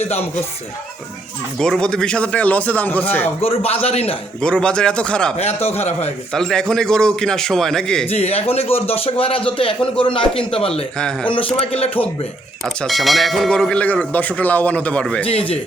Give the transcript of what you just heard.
দাম করছে। গরুর প্রতি 20,000 টাকা লসে দাম করছে। হ্যাঁ, গরুর বাজারই নাই। গরুর বাজার এত খারাপ? এত খারাপ হয়ে গেছে। তাহলে তো এখনই গরু কেনার সময় নাকি? জি, এখনই গরু দর্শক ভাইরা যত এখন গরু না কিনতে পারলে হ্যাঁ, হ্যাঁ। অন্য সময় কিনলে ঠকবে। আচ্ছা আচ্ছা, মানে এখন গরু কিনলে দর্শকরা লাভবান হতে পারবে। জি জি।